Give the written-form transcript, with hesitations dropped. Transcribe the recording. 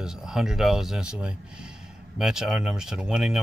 $100 instantly. Match our numbers to the winning number.